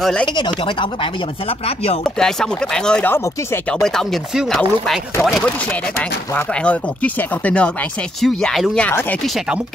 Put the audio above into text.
Rồi lấy cái đồ trộn bê tông các bạn, bây giờ mình sẽ lắp ráp vô. Ok xong rồi các bạn ơi, đó một chiếc xe trộn bê tông nhìn siêu ngầu luôn các bạn. Rồi ở đây có chiếc xe đây các bạn. Wow các bạn ơi, có một chiếc xe container các bạn, xe siêu dài luôn nha. Ở theo chiếc xe cẩu múc.